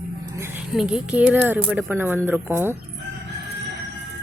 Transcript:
இன்றைக்கி கீரை அறுவடை பண்ண வந்திருக்கோம்.